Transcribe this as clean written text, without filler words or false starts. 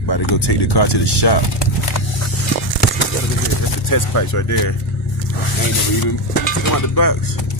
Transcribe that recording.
About to go take the car to the shop. That's the test pipes right there. I ain't never even took them out the box.